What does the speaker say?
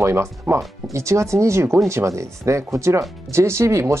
思います。1月25日までですね、こちら JCB も